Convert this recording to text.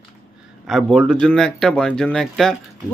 আর বল্টুর জন্য একটা, বনের জন্য একটা।